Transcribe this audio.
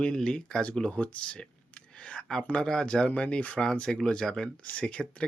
Genuinely কাজগুলো হচ্ছে। আপনারা জার্মানি, ফ্রান্স এগুলো যাবেন, সেক্ষেত্রে।